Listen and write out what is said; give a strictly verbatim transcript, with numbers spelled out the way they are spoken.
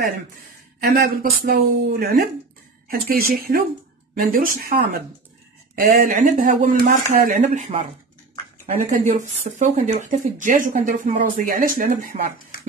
اما بالبصله والعنب حيت كيجي حلو ما نديروش الحامض. آه العنب ها هو من ماركة العنب الأحمر، أنا كنديرو في السفه وكنديرو حتى في الدجاج وكنديرو في المروزيه. علاش العنب الأحمر؟